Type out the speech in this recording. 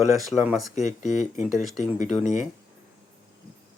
চলে আসলাম আজকে একটি ইন্টারেস্টিং ভিডিও নিয়ে।